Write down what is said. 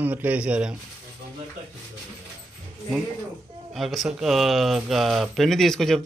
అట్లా వేసారేమో. పెన్ను తీసుకో చెప్తా.